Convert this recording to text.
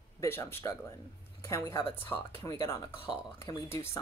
Bitch, I'm struggling. Can we have a talk? Can we get on a call? Can we do something?